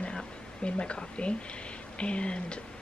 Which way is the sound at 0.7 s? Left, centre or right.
Left.